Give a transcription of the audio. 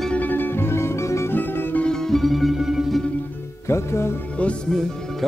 Kakav osmijeh.